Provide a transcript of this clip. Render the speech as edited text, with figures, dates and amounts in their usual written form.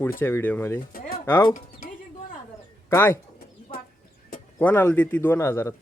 पुढच्या व्हिडिओमध्ये. आव काय कोणाला देती 2000त?